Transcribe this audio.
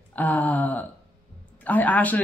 I actually